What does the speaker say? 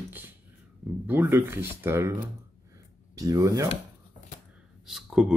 Boule de cristal, Pivonia, Scobo.